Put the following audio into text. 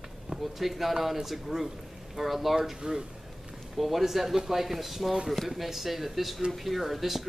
We'll take that on as a group or a large group. Well, what does that look like in a small group? It may say that this group here or this group.